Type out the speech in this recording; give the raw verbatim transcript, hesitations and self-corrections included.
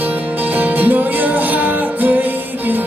I know your heart breaking.